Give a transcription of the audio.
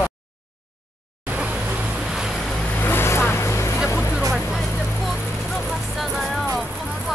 이제 곧 들어갈 거야. 이제 곧 들어가시잖아요.